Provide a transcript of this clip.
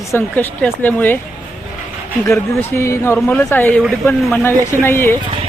संकष्टी असल्यामुळे गर्दी तशी नॉर्मलच आहे, एवढी पण म्हणावी अशी नाही आहे.